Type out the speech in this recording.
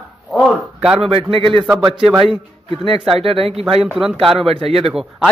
और कार में बैठने के लिए सब बच्चे भाई कितने एक्साइटेड हैं कि भाई हम तुरंत कार में बैठ जाइए। देखो।